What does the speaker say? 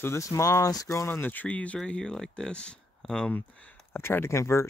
So this moss growing on the trees right here like this, I've tried to convert